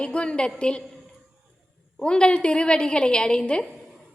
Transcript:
வைகுண்டத்தில் உங்கள் திருவடிகளை அடைந்து.